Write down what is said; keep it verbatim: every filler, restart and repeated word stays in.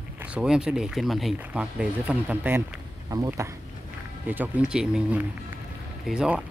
Số em sẽ để trên màn hình hoặc để dưới phần content và mô tả để cho quý anh chị mình thấy rõ.